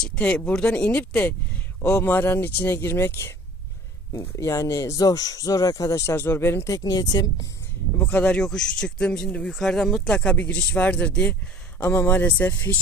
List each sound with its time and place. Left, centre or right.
0.0 s speech: centre; by 3.3 s left
4.1 s speech: left
6.1 s speech: left
6.7 s speech: left
7.9 s speech: centre
11.8 s speech: left